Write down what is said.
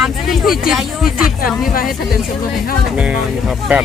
คุณพี่จิ๊บพี่จิ๊บอันที่ว่าให้ทะเบียนสมรสให้เฮานะ แม่นครับ